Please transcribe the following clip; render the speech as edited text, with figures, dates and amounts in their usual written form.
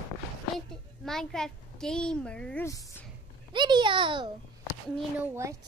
Minecraft Gamers video. And you know what?